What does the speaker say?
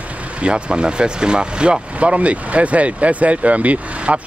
Wie hat es man dann festgemacht? Ja, warum nicht? Es hält irgendwie.